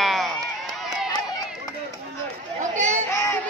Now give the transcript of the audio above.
Oke.